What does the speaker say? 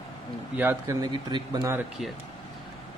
याद करने की ट्रिक बना रखी है।